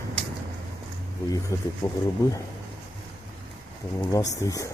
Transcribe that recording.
Виїхати по гриби, тому настрій.